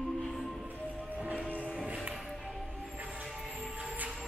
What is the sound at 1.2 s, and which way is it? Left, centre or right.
Music, right.